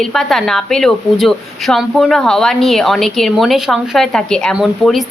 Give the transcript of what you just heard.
বেলপাতা না পেলেও পুজো সম্পূর্ণ হওয়া নিয়ে অনেকের মনে সংশয় থাকে। এমন পরিস্থিতি।